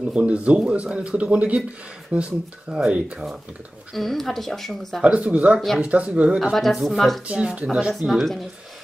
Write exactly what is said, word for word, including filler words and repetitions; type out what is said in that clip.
Runde, so es eine dritte Runde gibt, müssen drei Karten getauscht werden. Mhm, hatte ich auch schon gesagt. Hattest du gesagt? Ja. Habe ich das überhört? Ich bin Aber das so vertieft macht ja, aber in das Spiel. das macht ja nichts.